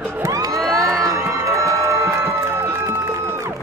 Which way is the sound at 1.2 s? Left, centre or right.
Right.